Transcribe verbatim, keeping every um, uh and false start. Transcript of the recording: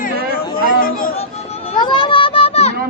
বাবা বাবা।